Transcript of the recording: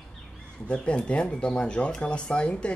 Dependendo da mandioca, ela sai inteirinha.